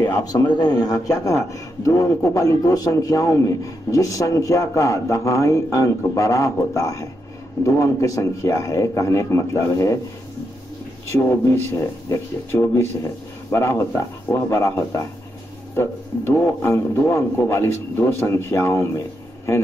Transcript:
आप समझ रहे हैं यहाँ क्या कहा, दो अंकों वाली दो संख्याओं में जिस संख्या का दहाई अंक बड़ा होता है, दो अंक की संख्या है, कहने का मतलब है 24 है, देखिए 24 है, बड़ा होता है, वह बड़ा होता है। तो दो अंकों वाली दो संख्याओं में है।